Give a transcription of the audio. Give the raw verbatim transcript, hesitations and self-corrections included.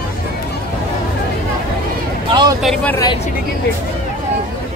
हो, तरी पण राईडची तिकीट भेटते.